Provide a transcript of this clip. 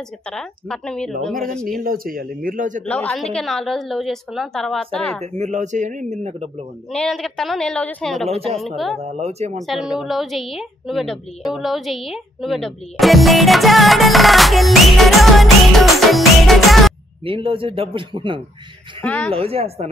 ఇస్తారా కట్నం మీరు? లవ్ మ్యారేజ్ అంటే నేను లవ్ చేయాలి, మీరు లవ్ చేస్తే లవ్ అందుకే 4 రోజులు లవ్ చేసుకుందాం తర్వాత. సరే అయితే మీరు లవ్ చేయండి, మీరు నాకు డబ్బులు ఇవ్వండి. నేను ఎందుకు ఇస్తాను? నేను లవ్ చేసి నేను డబ్బులు ఇస్తాను నీకు. లవ్ చేయమంటున్నారు. సరే నువ్వు లవ్ చెయ్యి, నువ్వే డబ్బులు ఇయ్యి. నువ్వు లవ్ చెయ్యి, నువ్వే డబ్బులు ఇయ్యి. నేను లవ్ చేసి డబ్బులు ఇవ్వను, నేను లవ్ చేస్తాను.